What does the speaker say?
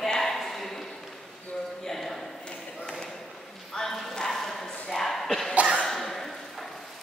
Back to your piano and the organ on behalf of the staff and the children.